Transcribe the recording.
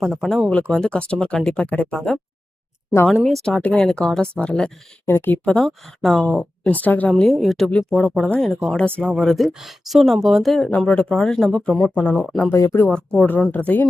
பண்ண பண்ண உங்களுக்கு வந்து கஸ்டமர் கண்டிப்பாக கிடைப்பாங்க. நானுமே ஸ்டார்டிங்கில் எனக்கு ஆர்டர்ஸ் வரல. எனக்கு இப்போ தான் நான் இன்ஸ்டாகிராம்லேயும் யூடியூப்லேயும் போட போட தான் எனக்கு ஆர்டர்ஸ்லாம் வருது. ஸோ நம்ம வந்து நம்மளோட ப்ராடக்ட் நம்ம ப்ரொமோட் பண்ணணும். நம்ம எப்படி ஒர்க் போடுறோன்றதையும்.